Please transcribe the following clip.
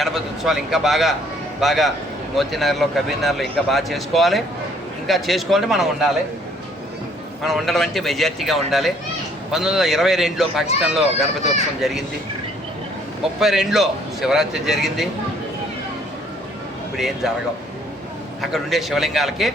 గణపతి ఉత్సవాలు ఇంకా బాగా బాగా మోతీనగర్లో, కబీర్నగర్లో ఇంకా బాగా చేసుకోవాలి. ఇంకా చేసుకోవాలంటే మనం ఉండాలి. మనం ఉండడం అంటే మెజార్టీగా ఉండాలి. 1922లో పాకిస్తాన్లో గణపతి ఉత్సవం జరిగింది. 32లో శివరాత్రి జరిగింది. ఇప్పుడు ఏం జరగవు. అక్కడ ఉండే శివలింగాలకి.